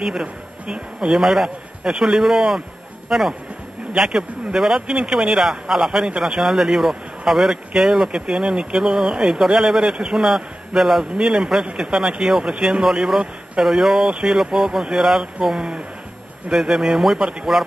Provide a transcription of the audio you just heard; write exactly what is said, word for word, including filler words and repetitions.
Libro, ¿sí? Oye, Mayra, es un libro, bueno, ya que de verdad tienen que venir a, a la Feria Internacional del Libro a ver qué es lo que tienen y qué es lo... Editorial Everest es una de las mil empresas que están aquí ofreciendo libros, pero yo sí lo puedo considerar con, desde mi muy particular